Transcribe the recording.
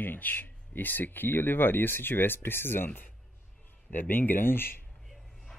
Gente, esse aqui eu levaria se tivesse precisando. Ele é bem grande.